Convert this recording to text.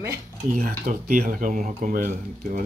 Y las tortillas las que vamos a comer.